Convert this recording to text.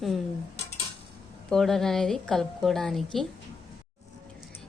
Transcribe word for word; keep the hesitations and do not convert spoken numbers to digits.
Powder అనేది కలుపుకోవడానికి.